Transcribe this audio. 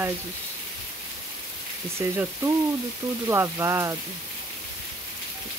Que seja tudo, tudo lavado. Que